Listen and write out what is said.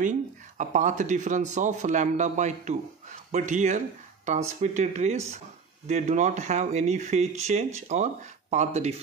A path difference of lambda by 2. But here transmitted rays, they do not have any phase change or path difference.